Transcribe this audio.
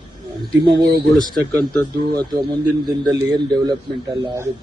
ಅಂತಿಮಗೊಳಿಸ್ತಕ್ಕಂಥದ್ದು ಅಥವಾ ಮುಂದಿನ ದಿನದಲ್ಲಿ ಏನು ಡೆವಲಪ್ಮೆಂಟ್ ಎಲ್ಲ ಆಗುತ್ತೆ.